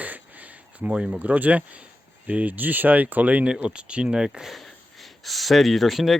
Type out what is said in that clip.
W moim ogrodzie. Dzisiaj kolejny odcinek z serii roślinek.